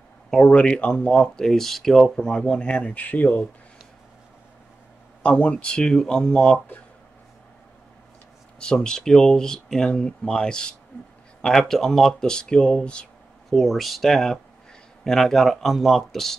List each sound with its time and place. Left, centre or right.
0.3 s speech: centre
5.2 s speech: centre
8.5 s speech: centre
13.5 s speech: centre